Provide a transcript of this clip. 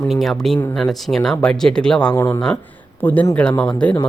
நீங்கள் அப்படின்னு நினச்சிங்கன்னா பட்ஜெட்டுக்குள்ளே வாங்கணுன்னா புதன்கிழமை வந்து நம்ம.